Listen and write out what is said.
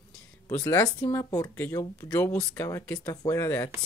Pues lástima, porque yo buscaba que esta fuera de.